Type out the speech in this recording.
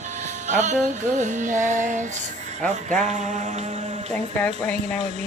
of the goodness of God. Thanks, guys, for hanging out with me.